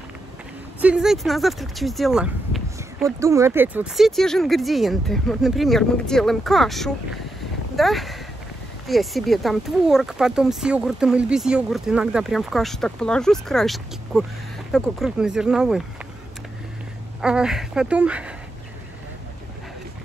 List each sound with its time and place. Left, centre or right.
0.7 s speech: centre
17.2 s speech: centre